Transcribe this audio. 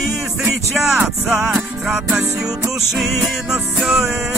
Встречаться с радостью души, но все.